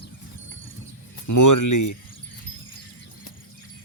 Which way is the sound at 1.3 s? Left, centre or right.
Left.